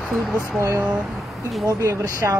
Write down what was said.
Food will spoil. You won't be able to shower.